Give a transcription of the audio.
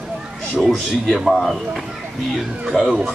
Zo zie je maar, wie een kuil.